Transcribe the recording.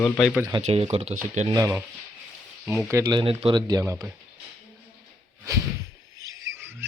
Pipe જ હાચવ્યો કરતો છે કે નાનો મૂકે એટલે એને જ પર જ ધ્યાન આપે.